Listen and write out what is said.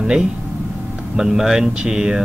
នេះមិនមែនជា